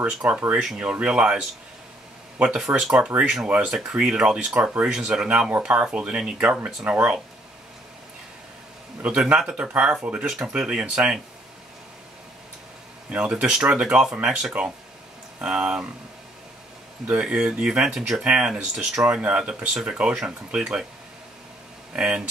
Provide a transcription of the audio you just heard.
First Corporation, you'll realize what the first corporation was that created all these corporations that are now more powerful than any governments in the world. But they're not that they're powerful, they're just completely insane. You know, they've destroyed the Gulf of Mexico. The event in Japan is destroying the Pacific Ocean completely. And